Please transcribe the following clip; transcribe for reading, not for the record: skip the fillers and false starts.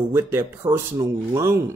With their personal loan.